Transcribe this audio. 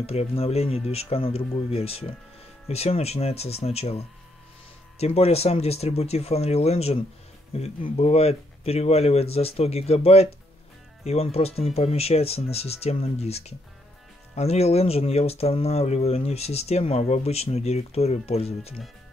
При обновлении движка на другую версию. И все начинается сначала. Тем более сам дистрибутив Unreal Engine бывает переваливает за 100 гигабайт, и он просто не помещается на системном диске. Unreal Engine я устанавливаю не в систему, а в обычную директорию пользователя.